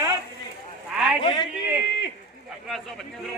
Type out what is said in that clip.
1825.